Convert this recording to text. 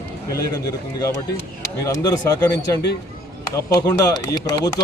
తెలియజేయడం జరుగుతుంది. కాబట్టి మీరు అందరూ సహకరించండి. తప్పకుండా ఈ ప్రభుత్వం.